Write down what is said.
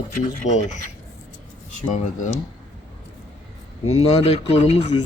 Boş. Şimdi devam edelim. Bunlar rekorumuz.